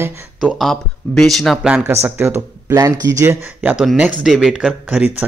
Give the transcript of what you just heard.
तो आप बेचना प्लान कर सकते हो। तो प्लान कीजिए या तो next day wait कर खरीद सकते।